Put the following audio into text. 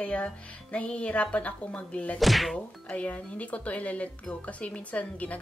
Kaya nahihirapan ako mag-let go. Ayan, hindi ko to ile-let go kasi minsan